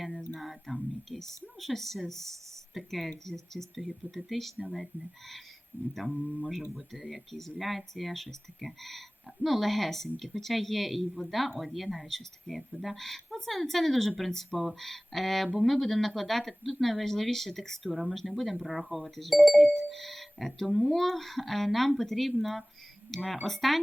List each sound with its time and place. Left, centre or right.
0.3 s speech: centre
5.7 s speech: right
6.5 s speech: centre